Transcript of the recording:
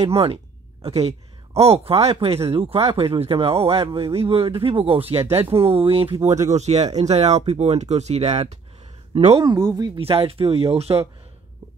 Money. Okay. Oh, Quiet Place, the new Quiet Place movie's coming out. Oh, the people go see that. Deadpool Wolverine, people went to go see that. Inside Out, people went to go see that. No movie besides Furiosa.